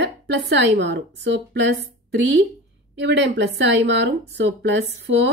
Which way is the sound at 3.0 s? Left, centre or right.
Right.